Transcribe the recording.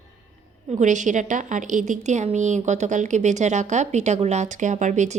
গুড়ের শিরাটা। আর এই দিক দিয়ে আমি গতকালকে ভেজে রাখা পিঠাগুলো আজকে আবার ভেজে।